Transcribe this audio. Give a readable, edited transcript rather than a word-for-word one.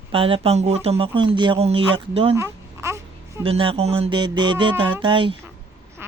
Pala panggutom ako, hindi ako ngiyak doon. Doon ako ng dedede, tatay.